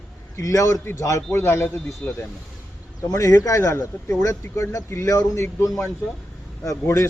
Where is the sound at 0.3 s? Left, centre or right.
Left.